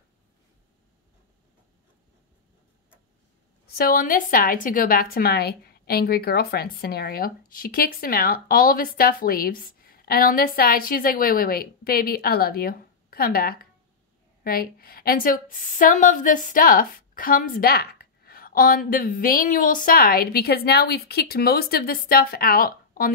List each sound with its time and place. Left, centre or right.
3.7 s a woman's voice: left